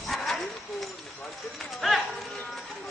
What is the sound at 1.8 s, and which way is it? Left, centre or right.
Run, centre.